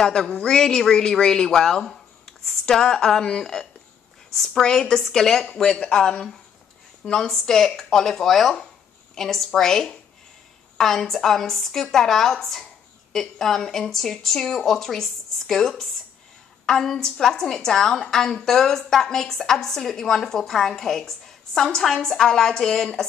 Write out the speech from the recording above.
Together really, really, really well. Spray the skillet with non-stick olive oil in a spray and scoop that out into 2 or 3 scoops and flatten it down, and that makes absolutely wonderful pancakes. Sometimes I'll add in a